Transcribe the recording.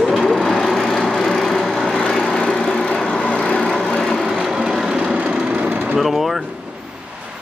A little more.